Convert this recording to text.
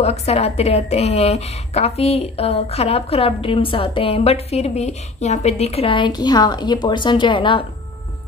अक्सर आते रहते हैं, काफ़ी ख़राब ख़राब ड्रीम्स आते हैं, बट फिर भी यहाँ पे दिख रहा है कि हाँ ये पर्सन जो है ना।